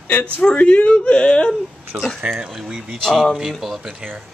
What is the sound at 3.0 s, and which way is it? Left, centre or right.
Speech, centre.